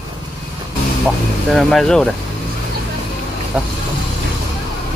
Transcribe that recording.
哇，这边卖肉的。啊。